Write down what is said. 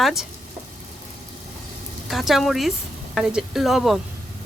কাঁচামরিচ আর এই যে লবণ।